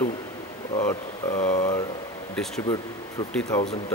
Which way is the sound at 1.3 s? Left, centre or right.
Left.